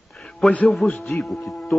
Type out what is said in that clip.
Pois eu vos digo que